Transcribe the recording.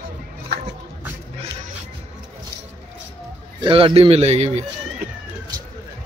ये गाड़ी मिलेगी भी।